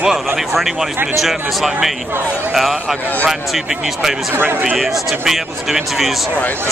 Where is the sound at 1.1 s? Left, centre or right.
Centre.